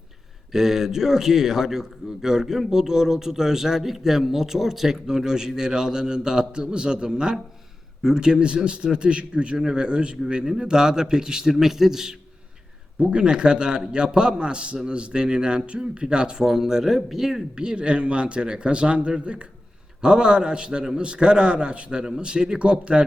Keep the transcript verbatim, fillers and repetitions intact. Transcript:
E, diyor ki Haluk Görgün, bu doğrultuda özellikle motor teknolojileri alanında attığımız adımlar ülkemizin stratejik gücünü ve özgüvenini daha da pekiştirmektedir. Bugüne kadar yapamazsınız denilen tüm platformları bir bir envantere kazandırdık. Hava araçlarımız, kara araçlarımız, helikopter.